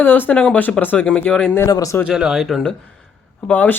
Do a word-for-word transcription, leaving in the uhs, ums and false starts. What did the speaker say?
ദിവസത്തിനകം പശു പ്രസവിക്കും. മിക്കവാറും ഇന്ന് തന്നെ പ്രസവിച്ചാലും ആയിട്ടുണ്ട്. അപ്പോൾ ആവശ്യം.